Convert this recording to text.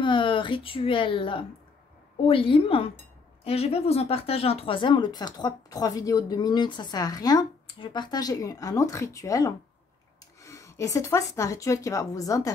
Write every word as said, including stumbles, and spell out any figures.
Rituel au lime. Et je vais vous en partager un troisième. Au lieu de faire trois, trois vidéos de deux minutes, ça sert à rien. Je vais partager une, un autre rituel. Et cette fois, c'est un rituel qui va vous intéresser.